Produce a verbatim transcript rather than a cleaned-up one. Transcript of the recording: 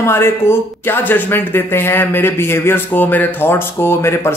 हमारे को क्या जजमेंट देते हैं, मेरे बिहेवियर्स को, मेरे थॉट्स को, मेरे।